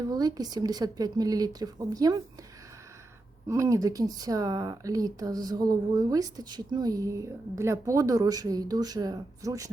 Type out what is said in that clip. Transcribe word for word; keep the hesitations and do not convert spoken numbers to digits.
Великий, сімдесят п'ять мілілітрів об'єм. Мені до кінця літа з головою вистачить, ну і для подорожей дуже зручно.